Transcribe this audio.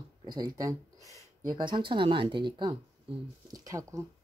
그래서 일단 얘가 상처 나면 안 되니까 이렇게 하고.